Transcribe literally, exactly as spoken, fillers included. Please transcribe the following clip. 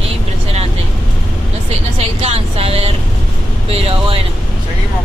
Impresionante. No se, no se alcanza a ver, pero bueno. Seguimos.